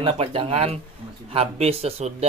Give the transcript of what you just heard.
Pacangan habis sesudah.